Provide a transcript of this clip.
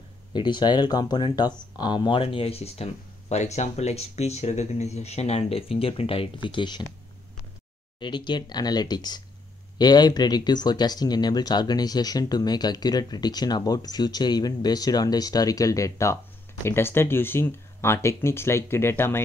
It is vital component of modern AI system. For example, like speech recognition and fingerprint identification. Predicate analytics. AI predictive forecasting enables organizations to make accurate prediction about future events based on the historical data. It does that using techniques like data mining.